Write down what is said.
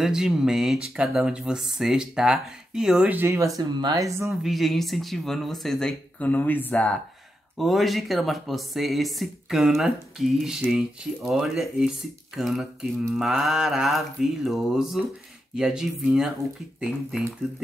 Grandemente cada um de vocês, tá? E hoje, gente, vai ser mais um vídeo aí incentivando vocês a economizar. Hoje quero mostrar pra você esse cano aqui, gente. Olha esse cano aqui maravilhoso. E adivinha o que tem dentro dele?